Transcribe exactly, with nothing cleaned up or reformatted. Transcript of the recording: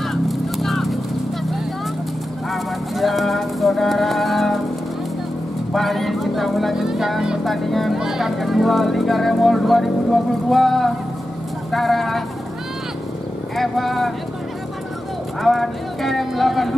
Selamat siang saudara. Mari kita melanjutkan pertandingan pekan kedua Liga Remol dua ribu dua puluh dua antara Eva lawan Kem delapan dua.